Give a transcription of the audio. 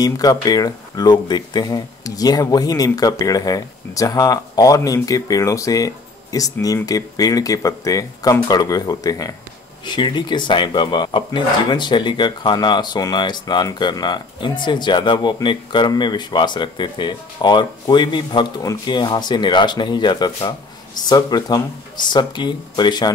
नीम का पेड़ लोग देखते हैं। यह वही नीम का पेड़ है जहां और नीम के पेड़ों से इस नीम के पेड़ के पत्ते कम कड़वे होते हैं। शिरडी के साईं बाबा अपने जीवन शैली का खाना, सोना, स्नान करना, इनसे ज़्यादा वो अपने कर्म में विश्वास रखते थे और कोई भी भक्त उनके यहाँ से निराश नहीं जाता था। सर्वप्रथम सबकी परेशानी।